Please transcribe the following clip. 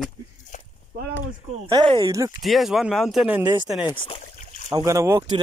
But I was cold. Hey, look, there's one mountain and there's the next. I'm gonna walk to